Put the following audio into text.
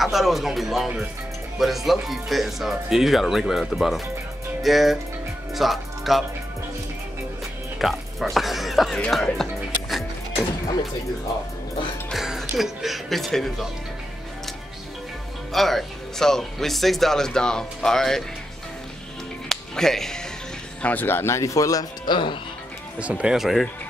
I thought it was going to be longer, but it's low-key fitting, so. Yeah, you got a wrinkle at the bottom. Yeah. So, I cop. Cop. First, yeah, all right. I'm going to take this off. Let me take this off. All right. So, we $6 down. All right. Okay. How much we got? 94 left? Ugh. There's some pants right here.